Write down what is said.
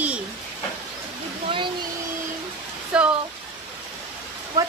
Good morning! So, what